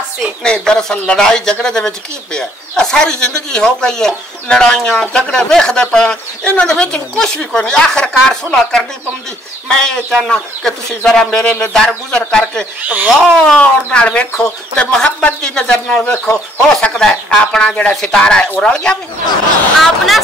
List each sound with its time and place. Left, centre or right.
0.4 s speech: centre
12.8 s speech: right
13.2 s speech: centre
13.6 s speech: centre